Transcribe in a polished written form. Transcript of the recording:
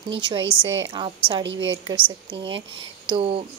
अपनी चॉइस है, आप साड़ी वेयर कर सकती हैं। तो।